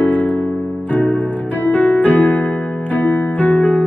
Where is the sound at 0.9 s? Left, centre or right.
Left.